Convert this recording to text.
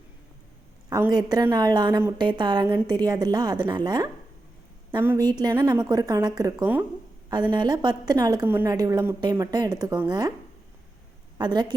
அவங்க எத்தனை நாள் ஆன முட்டையை தாராங்கன்னு தெரியாதுல்ல, அதனால் நம்ம வீட்டிலனா நமக்கு ஒரு கணக்கு இருக்கும். அதனால் 10 நாளுக்கு முன்னாடி உள்ள முட்டையை மட்டும் எடுத்துக்கோங்க. அதில்.